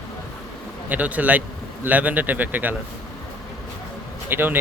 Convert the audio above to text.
এটা হচ্ছে light lavender type একটা কালার, এটাও।